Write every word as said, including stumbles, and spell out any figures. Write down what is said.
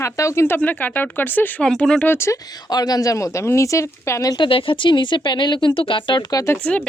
হাতাও কিন্তু আপনার cut out করছে, সম্পূর্ণটা হচ্ছে অর্গানজার মধ্যে। আমি নিচের প্যানেলটা দেখাচ্ছি, নিচের প্যানেলে কিন্তু কাট আউট করা থাকছে।